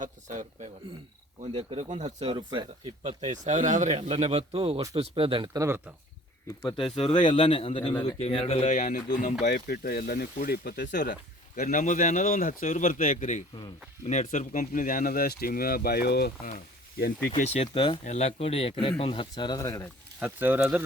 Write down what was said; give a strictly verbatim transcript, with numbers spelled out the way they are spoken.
ಹತ್ತು ಸಾವಿರ ರೂಪಾಯಿ ಒಟ್ಟು. ಒಂದು ಎಕರೆಗೆ ಒಂದು ಹತ್ತು ಸಾವಿರ ರೂಪಾಯಿ. ಇಪ್ಪತ್ತೈದು ಸಾವಿರ ಆದ್ರೆ ಎಲ್ಲನೇ ಬತ್ತು, ಅಷ್ಟು ಸ್ಪ್ರೇ ದಂಡತನ ಬರ್ತಾವ. ಇಪ್ಪತ್ತೈದು ಸಾವಿರದ ಎಲ್ಲಾನೇ ಅಂದ್ರೆ ನಿಮ್ಮದು ಕೆಮಿಕಲ್ ಏನಿದ್ದು, ನಮ್ಮ ಬಯೋಫಿಟ್ ಎಲ್ಲಾನೇ ಕೂಡಿ ಇಪ್ಪತ್ತೈದು ಸಾವಿರ. ಖರೆ ನಮ್ಮದು ಏನದ ಒಂದು ಹತ್ತು ಸಾವಿರ ಬರ್ತದೆ ಎಕರೆಗೆ. ಹ್ಞೂ. ನೆಟ್ಸರ್ಫ್ ಕಂಪ್ನಿದು ಏನದ, steam, bio, N P K ಶೇತ. ಎಲ್ಲ ಕೂಡಿ ಎಕರೆಗೆ ಒಂದು ಹತ್ತು ಸಾವಿರ ಅದ್ರಗಡೆ. ಹತ್ತು ಸಾವಿರ ಆದ್ರೆ.